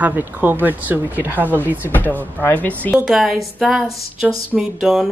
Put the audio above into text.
Have it covered so we could have a little bit of a privacy. So guys, that's just me done.